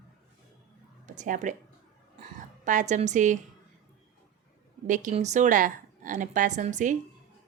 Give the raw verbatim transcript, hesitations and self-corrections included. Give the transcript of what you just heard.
પછી આપણે પાંચ ચમચી બેકિંગ સોડા અને પાંચ ચમચી.